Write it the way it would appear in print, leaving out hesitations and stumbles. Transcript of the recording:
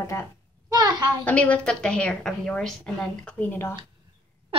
That. Yeah, hi. Let me lift up the hair of yours and then clean it off.